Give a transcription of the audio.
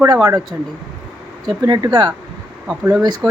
కూడా వాడొచ్చండి. చెప్పినట్టుగా పప్పులో వేసుకోవచ్చు.